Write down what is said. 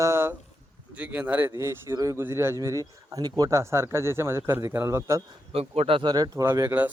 जे घेणार आहेत हे शिरोई, गुजरी, अजमेरी आणि कोटा सारखा ज्याच्यामध्ये खरेदी करायला बघतात, पण कोटाचा रेट थोडा वेगळा.